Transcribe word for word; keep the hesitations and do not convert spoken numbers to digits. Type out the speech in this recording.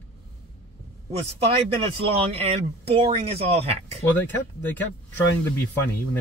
Was five minutes long and boring as all heck. Well, they kept they kept trying to be funny when they.